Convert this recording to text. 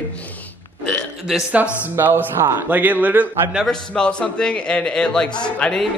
This stuff smells hot. Like it literally, I've never smelled something and it like, I didn't even